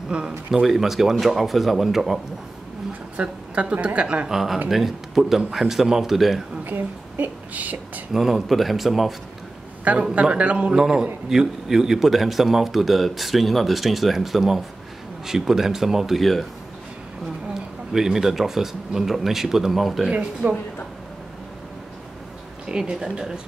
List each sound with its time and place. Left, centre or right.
0.5 s a man's voice: centre
3.2 s a woman's voice: right
4.3 s a man's voice: centre
6.6 s a woman's voice: right
8.1 s a man's voice: centre
9.9 s a woman's voice: right
10.7 s a man's voice: centre
17.6 s a man's voice: centre
20.1 s a woman's voice: right
22.7 s a man's voice: centre